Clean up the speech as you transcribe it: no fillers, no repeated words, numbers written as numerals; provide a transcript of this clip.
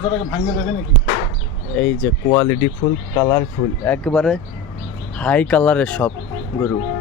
এই যে quality full, colourful, একেবারে হাই কালারের সব গরু।